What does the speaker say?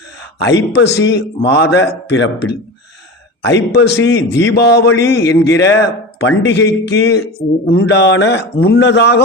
ஐப்பசி மாத பிறப்பில் ஐப்பசி தீபாவளி என்கிற பண்டிகைக்கு உண்டான முன்னதாக.